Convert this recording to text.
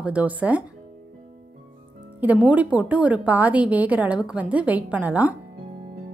தோசை. இதை மூடி போட்டு ஒரு பாதி வேகிற அளவுக்கு வந்து வெயிட் பண்ணலாம்.